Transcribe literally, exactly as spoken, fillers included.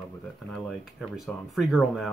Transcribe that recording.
With it, and I like every song. Free Girl Now.